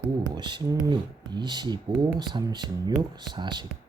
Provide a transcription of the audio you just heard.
9, 16, 25, 36, 40.